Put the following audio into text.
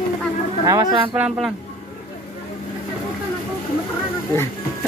Awas pelan-pelan pelan.